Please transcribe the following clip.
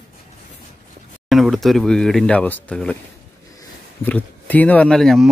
ഇവിടുത്തെ ഒരു വീടിന്റെ അവസ്ഥകൾ. വൃത്തി എന്ന് പറഞ്ഞാൽ.